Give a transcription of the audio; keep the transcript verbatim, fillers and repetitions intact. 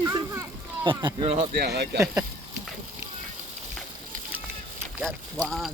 You wanna hop down? Okay. Got one.